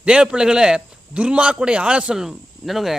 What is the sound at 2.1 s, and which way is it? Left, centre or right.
Speech, centre.